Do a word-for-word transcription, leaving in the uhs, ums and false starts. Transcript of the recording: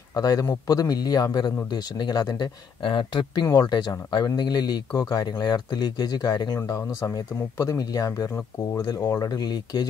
അതായത് മുപ്പത് milli ampere എന്ന് ഉദ്ദേശിച്ചിട്ടുണ്ടെങ്കിൽ അതിന്റെ ട്രിപ്പിംഗ് വോൾട്ടേജ് ആണ്. എന്തെങ്കിലും ലീക്കോ കാര്യങ്ങളോ എർത്ത് ലീക്കേജ് കാര്യങ്ങളുണ്ടാകുന്ന സമയത്ത് മുപ്പത് മില്ലി ആമ്പിയറിന് കൂടുതൽ ഓൾറെഡി ലീക്കേജ്.